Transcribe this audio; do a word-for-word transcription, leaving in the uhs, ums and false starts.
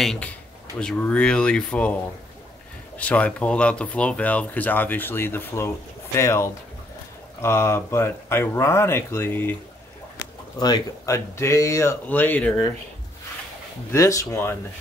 Tank was really full, so I pulled out the float valve because obviously the float failed. Uh, but ironically, like a day later, this one